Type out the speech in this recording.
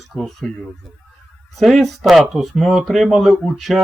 Союзу. Цей статус ми отримали у